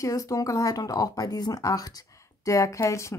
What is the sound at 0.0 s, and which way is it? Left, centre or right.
Speech, left.